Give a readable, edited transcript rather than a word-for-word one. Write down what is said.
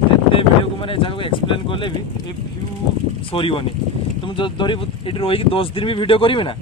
ଯେତେ ଭିଡ଼ିଓକୁ ମାନେ ଯାହାକୁ ଏକ୍ସପ୍ଲେନ୍ କଲେ ବି ଏ ଭ୍ୟୁ ସରିବନି। ତ ମୁଁ ଧରି ଏଠି ରହିକି 10 ଦିନ ବି ଭିଡ଼ିଓ କରିବି ନା।